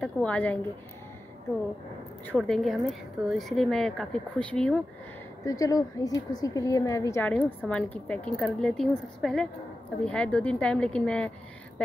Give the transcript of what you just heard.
तक वो आ जाएंगे तो छोड़ देंगे हमें। तो इसलिए मैं काफ़ी खुश भी हूँ। तो चलो इसी खुशी के लिए मैं अभी जा रही हूँ, सामान की पैकिंग कर लेती हूँ सबसे पहले। अभी है 2 दिन टाइम, लेकिन मैं।